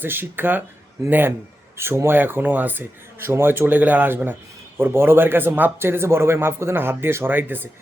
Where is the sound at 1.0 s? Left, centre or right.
Right.